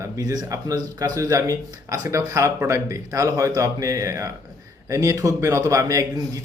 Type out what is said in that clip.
Business আপনার কাছে যদি আমি আজকে একটা খারাপ প্রোডাক্ট দিই, তাহলে হয়তো আপনি নিয়ে ঠকবেন, অথবা আমি একদিন।